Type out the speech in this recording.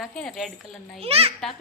રાખે ને રેડ કલરના, એ ગિફ્ટ આપે.